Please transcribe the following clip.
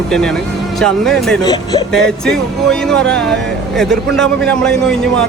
തന്നെയാണ്. പക്ഷെ അന്ന് ഉണ്ടായിരുന്നു തേച്ച് പോയി എന്ന് പറയാ, എതിർപ്പുണ്ടാകുമ്പോൾ പിന്നെ നമ്മളതിന്ന് ഒഴിഞ്ഞ് മാറി.